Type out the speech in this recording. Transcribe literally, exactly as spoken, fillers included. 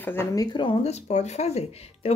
Fazer no micro-ondas, pode fazer. Então,